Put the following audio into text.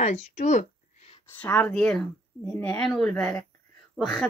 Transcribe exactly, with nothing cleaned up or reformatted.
شفتوه الشعر ديالهم اللمعان والبريق واخا.